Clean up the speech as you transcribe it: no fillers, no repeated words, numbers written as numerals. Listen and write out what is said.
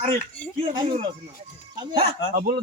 আরে, কি হলো? হ্যাঁ? বলো।